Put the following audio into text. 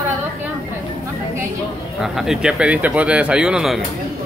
Ahora dos quedan tres, más pequeños. Ajá. ¿Y qué pediste vos de desayuno, Noemi?